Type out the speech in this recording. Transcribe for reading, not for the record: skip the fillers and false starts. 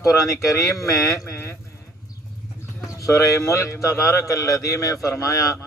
قرآن کریم میں سورہ ملک تبارک الذی میں فرمایا۔